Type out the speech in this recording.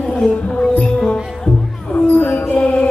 ที่เก